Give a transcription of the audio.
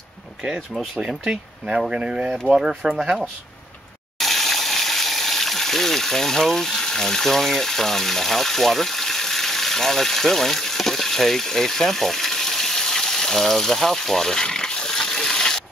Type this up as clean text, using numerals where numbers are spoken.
Okay, it's mostly empty. Now we're going to add water from the house. Okay, same hose. I'm filling it from the house water. While that's filling, let's take a sample of the house water.